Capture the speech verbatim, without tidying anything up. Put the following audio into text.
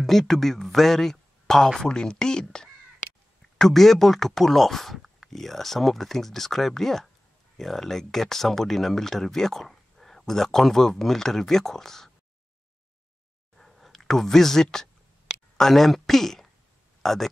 Need to be very powerful indeed to be able to pull off yeah, some of the things described here. Yeah, like get somebody in a military vehicle with a convoy of military vehicles to visit an M P at the